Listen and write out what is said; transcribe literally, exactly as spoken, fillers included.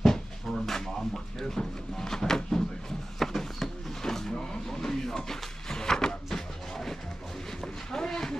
Her and my mom were kids when my mom had, she's like, oh, that's so sweet. You know, I was wondering, you know, whatever happened to that. Well, I have all these Oh, yeah.